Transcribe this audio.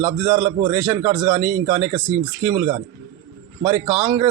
లబ్ధిదారులకు ration cards కానీ ఇంకా అనేక స్కీములు కానీ మరి కాంగ్రెస్.